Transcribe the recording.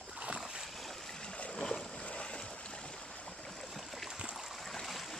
(no speech)